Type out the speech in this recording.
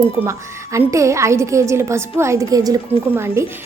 కుంకుమ. అంటే 5 కేజీల పసుపు, 5 కేజీల కుంకుమ అండి.